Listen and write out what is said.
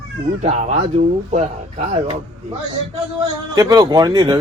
Boot આવા જોવું પણ હરખા એવા. તે પેલો ગોળની.